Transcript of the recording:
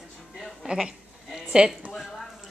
Okay. Sit.